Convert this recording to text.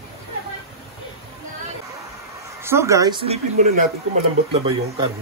So guys, silipin muna natin kung malambot na ba yung karne.